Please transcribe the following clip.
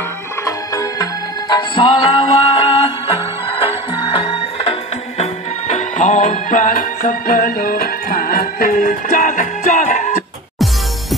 Salawat, tobat sebelum mati. Jos, jos.